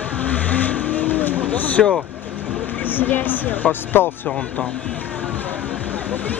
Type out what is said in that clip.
Все. Зря сел. Остался он там.